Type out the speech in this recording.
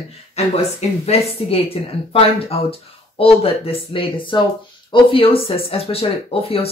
And was investigating and find out all that this lady. So Ophiuchus, especially Ophiuchus.